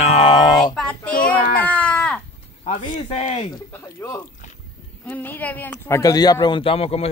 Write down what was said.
Ay, paterna. ¡Avisen! Mire bien chulo. Aquel día preguntamos cómo se